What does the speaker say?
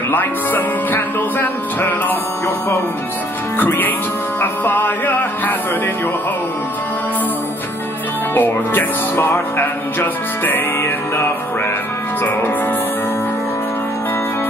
Light some candles and turn off your phones. Create a fire hazard in your home. Or get smart and just stay in the friend zone.